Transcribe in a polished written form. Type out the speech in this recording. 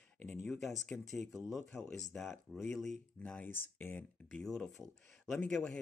And then you guys can take a look how is that really nice and beautiful. Let me go ahead.